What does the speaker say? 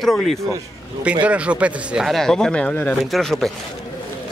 Petroglifo. Pintura rupestre se llama. ¿Cómo? Déjame hablar. Pintura rupestre.